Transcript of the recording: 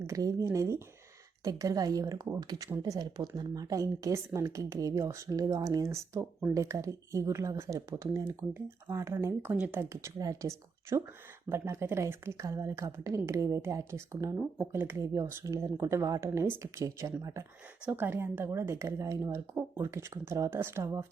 Gravy అనేది దగ్గరగా అయ్యే వరకు ఉడికించుకుంటే సరిపోతుంది అనమాట. ఇన్ కేస్ మనకి గ్రేవీ అవసరం లేదు, ఆనియన్స్తో ఉండే కర్రీ ఈగురులాగా సరిపోతుంది అనుకుంటే వాటర్ అనేవి కొంచెం తగ్గించి కూడా యాడ్ చేసుకోవచ్చు. బట్ నాకైతే రైస్కి కలవాలి కాబట్టి నేను గ్రేవీ అయితే యాడ్ చేసుకున్నాను. ఒకవేళ గ్రేవీ అవసరం లేదనుకుంటే వాటర్ అనేవి స్కిప్ చేయొచ్చు అనమాట. సో కర్రీ అంతా కూడా దగ్గరగా అయిన వరకు ఉడికించుకున్న తర్వాత స్టవ్ ఆఫ్.